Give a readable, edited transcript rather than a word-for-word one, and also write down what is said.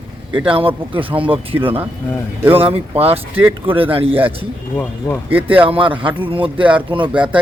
এটা আমার পক্ষে সম্ভব ছিল না। এবং আমি পা স্ট্রেট করে দাঁড়িয়ে আছি। বাহ বাহ। এতে আমার হাঁটুর মধ্যে আর কোনো ব্যথা।